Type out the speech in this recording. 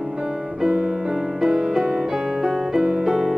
(no speech)